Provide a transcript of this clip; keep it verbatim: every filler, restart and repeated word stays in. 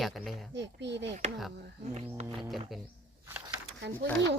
ยกันได้ครับ เด็กพี่เด็กน้องเหรอ อาจจะเป็น คันผู้หญิง